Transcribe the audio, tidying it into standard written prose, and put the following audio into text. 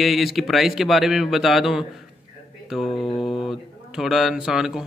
इसकी प्राइस के बारे में भी बता दूं तो थोड़ा इंसान को।